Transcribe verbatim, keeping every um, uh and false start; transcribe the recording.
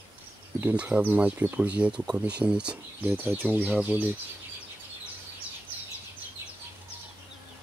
We don't have much people here to commission it, but I think we have only.